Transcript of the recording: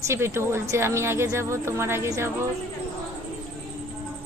বেটু বলছে আমি আগে যাব, তোমার আগে যাব।